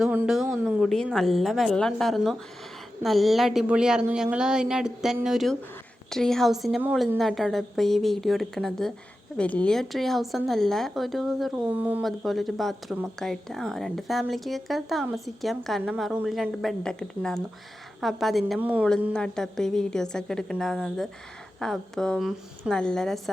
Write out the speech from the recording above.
അതുകൊണ്ട് ഒന്നും കൂടി നല്ല വെള്ളം ഉണ്ടായിരുന്നു, നല്ല അടിപൊളിയായിരുന്നു. ഞങ്ങൾ അതിനടുത്ത് തന്നെ ഒരു ട്രീ ഹൗസിന്റെ മുകളിൽ നിന്നാട്ടോ ഇപ്പോൾ ഈ വീഡിയോ എടുക്കണത്. വലിയ ട്രീ ഹൗസൊന്നല്ല, ഒരു റൂമും അതുപോലെ ഒരു ബാത്റൂമൊക്കെ ആയിട്ട് രണ്ട് ഫാമിലിക്കൊക്കെ താമസിക്കാം. കാരണം ആ റൂമിൽ രണ്ട് ബെഡൊക്കെ ഇട്ടിട്ടുണ്ടായിരുന്നു. അപ്പോൾ അതിന്റെ മുകളിൽ നിന്നാട്ടോ ഇപ്പോൾ ഈ വീഡിയോസൊക്കെ എടുക്കണ്ടായിരുന്നത്. അപ്പം നല്ല രസമാണ്.